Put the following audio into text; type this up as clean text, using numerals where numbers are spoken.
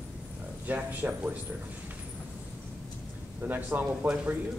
Jack Schepcoester. The next song we'll play for you